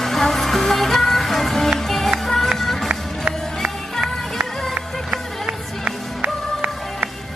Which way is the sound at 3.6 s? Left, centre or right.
Centre.